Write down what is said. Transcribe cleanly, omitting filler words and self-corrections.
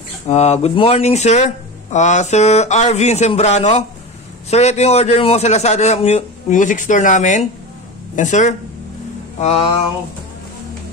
Good morning, sir. Sir Arvin Sembrano. Sir, ito yung order mo sa Lazada Music Store namin. Yan, sir.